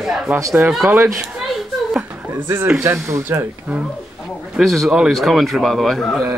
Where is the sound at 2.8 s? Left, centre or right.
Right.